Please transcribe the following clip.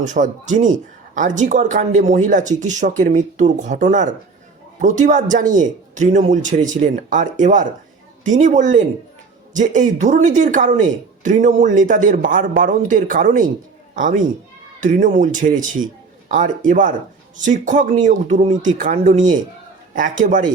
সাংসদ, যিনি আরজিকর কাণ্ডে মহিলা চিকিৎসকের মৃত্যুর ঘটনার প্রতিবাদ জানিয়ে তৃণমূল ছেড়েছিলেন। আর এবার তিনি বললেন যে এই দুর্নীতির কারণে, তৃণমূল নেতাদের বাড়বাড়ন্তের কারণেই আমি তৃণমূল ছেড়েছি। আর এবার শিক্ষক নিয়োগ দুর্নীতি কাণ্ড নিয়ে একেবারে।